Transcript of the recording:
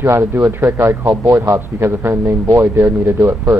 You how to do a trick I call Boyd Hops because a friend named Boyd dared me to do it first.